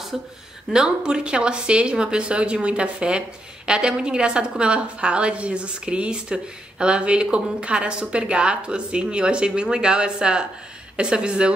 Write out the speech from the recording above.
Não porque ela seja uma pessoa de muita fé, é até muito engraçado como ela fala de Jesus Cristo, ela vê ele como um cara super gato, assim, e eu achei bem legal essa visão.